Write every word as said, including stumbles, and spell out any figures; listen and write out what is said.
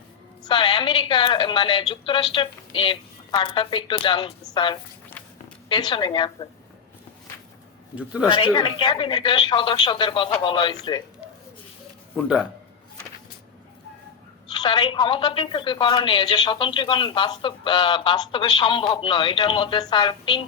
Sir, আমেরিকার মানে যুক্তরাষ্ট্রের পার্টটাতে একটু যান স্যার, পেছনে আছে স্যার। যুক্তরাষ্ট্র। এখানে ক্যাবিনেটের সদস্যদের কথা বলা হয়েছে। কোনটা? স্যার, এই ক্ষমতা পৃথকীকরণে যে স্বতন্ত্রীকরণ বাস্তব আহ, বাস্তবে সম্ভব নয়, এটার মধ্যে স্যার তিন।